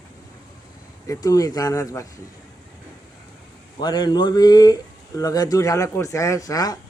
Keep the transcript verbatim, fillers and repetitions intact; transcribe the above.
যে তুমি জান্নাতবাসী। পরে নবী লগে দুই ঢালা করছে আয়েশা।